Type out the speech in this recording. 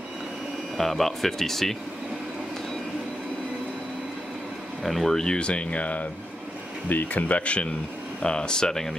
About 50 C. And we're using the convection setting in